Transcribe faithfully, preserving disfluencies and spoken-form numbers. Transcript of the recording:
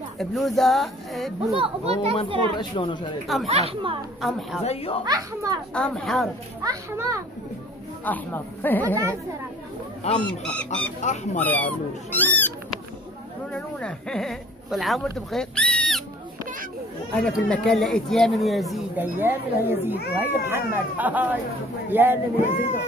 بلوزة blue. هو منخور إيش لونه شريته؟ أمحر. أحمر. أمحر. زيه؟ أحمر. أمحر. أحمر. أحمر. أزرق. أمحر أحمر يا علوش. نونا نونا. كل عام وأنتم بخير. وأنا في المكان لقيت يامن ويزيد، يامن ويزيد، وهي محمد. هاي يامن ويزيد.